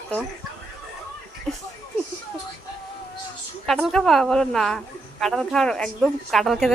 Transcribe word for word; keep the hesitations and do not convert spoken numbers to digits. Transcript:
তো কাঁঠাল খাবা বলো না, কাঁঠাল খাওয়ার একদম কাঁঠাল খেতে।